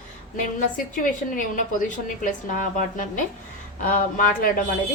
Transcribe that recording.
నేనున్న సిచ్యువేషన్, నేను ఉన్న పొజిషన్ని ప్లస్ నా పార్ట్నర్ని మాట్లాడడం అనేది.